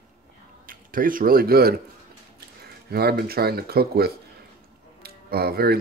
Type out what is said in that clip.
Tastes really good. You know, I've been trying to cook with very